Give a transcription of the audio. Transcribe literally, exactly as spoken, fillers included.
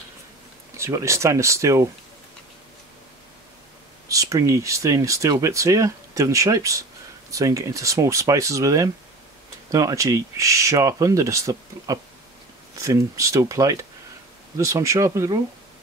So you've got these stainless steel, springy stainless steel bits here, different shapes, so you can get into small spaces with them. They're not actually sharpened, they're just a, a thin steel plate. Is this one sharpened at all?